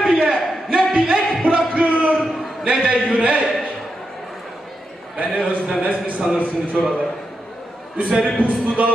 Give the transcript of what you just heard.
Bile ne bilek bırakır ne de yürek. Beni özlemez mi sanırsın hiç oralar? Üzeri puslu.